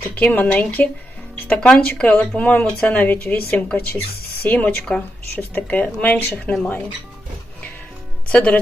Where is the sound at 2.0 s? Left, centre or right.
Centre.